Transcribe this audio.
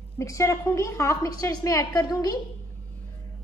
Mixture रखूंगी, half mixture इसमें add कर दूंगी।